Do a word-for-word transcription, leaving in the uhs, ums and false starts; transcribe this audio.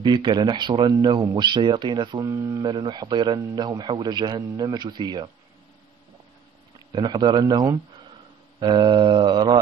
لنحشرنهم والشياطين ثم لنحضرنهم حول جهنم جثيا. لنحضرنهم آه.